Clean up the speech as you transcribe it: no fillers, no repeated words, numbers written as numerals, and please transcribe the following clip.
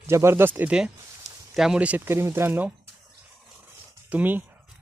जबरदस्त येते. त्यामुळे शेतकरी मित्रांनो, तुम्ही.